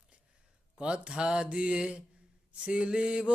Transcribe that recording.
কথা দিয়ে ছিলি।